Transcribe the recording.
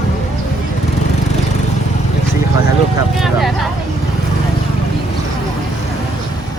FC ขอถ่ายรูปครับ